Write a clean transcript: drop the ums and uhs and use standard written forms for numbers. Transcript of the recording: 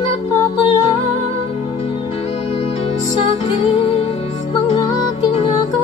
Napapala sa aking mga ginagawa.